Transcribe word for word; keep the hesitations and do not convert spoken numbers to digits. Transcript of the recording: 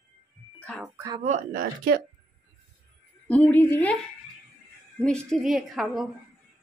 খাও খাবো আজকে মুড়ি দিয়ে মিষ্টি দিয়ে খাবো।